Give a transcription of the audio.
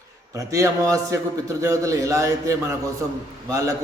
ప్రతి అమావాస్యకు పితృదేవతలు ఎలా అయితే మన కోసం వాళ్ళకు